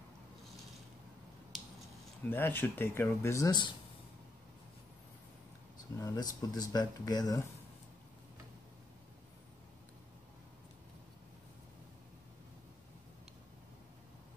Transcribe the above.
That should take care of business. So now let's put this back together.